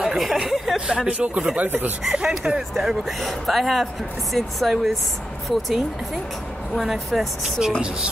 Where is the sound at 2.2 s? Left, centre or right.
Centre.